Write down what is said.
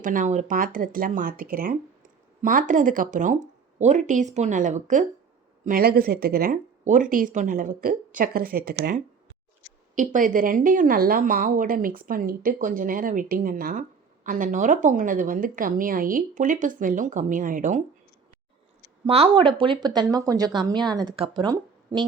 இப்போ நான் ஒரு பாத்திரத்தில் மாற்றிக்கிறேன். மாற்றினதுக்கப்புறம் 1 டீஸ்பூன் அளவுக்கு மிளகு சேர்த்துக்கிறேன். 1 டீஸ்பூன் அளவுக்கு சர்க்கரை சேர்த்துக்கிறேன். இப்போ இது ரெண்டையும் நல்லா மாவோட மிக்ஸ் பண்ணிவிட்டு கொஞ்சம் நேரம் விட்டிங்கன்னா அந்த நுர பொங்கினது வந்து கம்மியாகி புளிப்பு ஸ்மெல்லும் கம்மியாயிடும். மாவோட புளிப்புத்தன்மை கொஞ்சம் கம்மியானதுக்கப்புறம் நீங்கள்